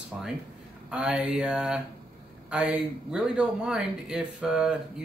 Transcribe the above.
Fine. I really don't mind if you